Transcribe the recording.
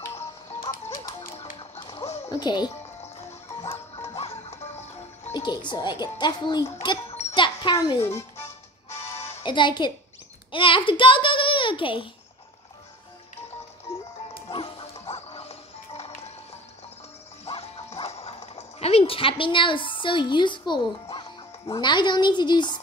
Okay. Okay, so I can definitely get that Power Moon. And I have to go, go, go, go, okay. Having Cappy now is so useful. Now I don't need to do